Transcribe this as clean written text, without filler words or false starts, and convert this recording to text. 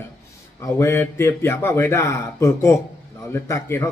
အဝဲတဲပၠးဘၣ်ဝဲဒၣ်ပၢၤကီၢ် လၢတၢ်ကဲထီၣ်